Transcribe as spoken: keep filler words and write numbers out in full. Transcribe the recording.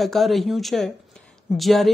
ટકા રહ્યું છે, જ્યારે.